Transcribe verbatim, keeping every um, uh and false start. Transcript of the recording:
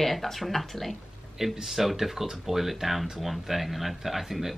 That's from Natalie. It's so difficult to boil it down to one thing, and I, th- I think that.